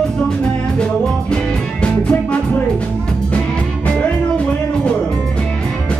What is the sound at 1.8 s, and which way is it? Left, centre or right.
Music, centre.